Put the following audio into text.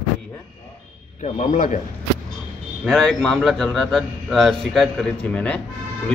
है। क्या मामला क्या है? मेरा एक मामला चल रहा था, शिकायत करी थी मैंने पुलिस।